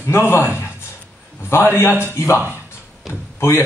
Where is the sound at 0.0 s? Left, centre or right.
Left.